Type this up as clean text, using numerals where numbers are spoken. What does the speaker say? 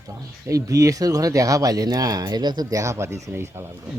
এই বিএসের ঘরে দেখা পাইলে না, এটা তো দেখা পাতিস না এই শালার ঘরে।